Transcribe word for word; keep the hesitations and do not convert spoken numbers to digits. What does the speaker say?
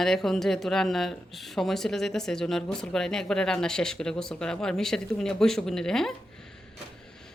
আর এখন যেহেতু রান্নার সময় চলে যাইতেছে, এই জন্য আর গোসল করাইনি, একবারে রান্না শেষ করে গোসল করাবো। আর মিশারি তুমি নিয়ে বৈশো বোনের, হ্যাঁ।